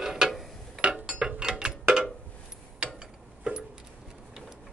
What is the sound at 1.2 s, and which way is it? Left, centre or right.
Mechanisms, centre.